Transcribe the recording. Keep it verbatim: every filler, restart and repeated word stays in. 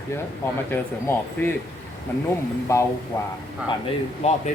เยอะพอมาเจอเสือหมอบที่มันนุ่มมันเบากว่า ปั่นได้รอบได้